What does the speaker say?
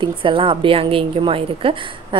Things எல்லாம் அப்படியே அங்கே இங்கேயுமா இருக்குது.